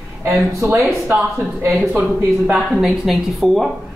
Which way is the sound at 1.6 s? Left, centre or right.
Right.